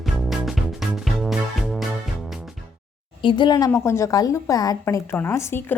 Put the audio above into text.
இதில் நம்ம கொஞ்சம் கல்லுப்பு ஆட் பண்ணிக்கிட்டோன்னா சீக்கிரம்.